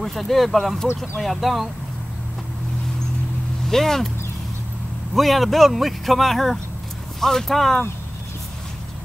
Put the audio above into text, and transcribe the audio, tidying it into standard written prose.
Wish I did, but unfortunately I don't. Then, if we had a building, we could come out here all the time.